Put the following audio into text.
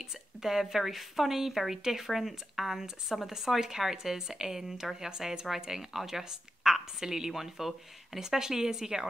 They're very funny, very different, and some of the side characters in Dorothy L. Sayers' writing are just absolutely wonderful, and especially as you get on.